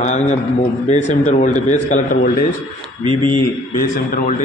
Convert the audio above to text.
Having a base emitter voltage, base collector voltage, VBE, base emitter voltage.